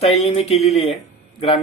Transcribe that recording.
स्टाईलने मी केलेली आहे. ग्रामीण.